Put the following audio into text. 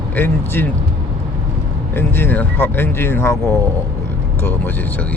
엔진하고 그 뭐지 저기.